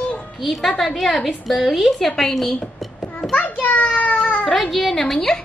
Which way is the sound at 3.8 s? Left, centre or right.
Left.